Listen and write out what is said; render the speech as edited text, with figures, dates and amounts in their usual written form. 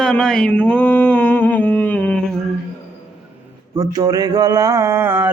জানাইমু তোরে গলার।